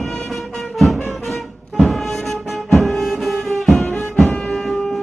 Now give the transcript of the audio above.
(no speech)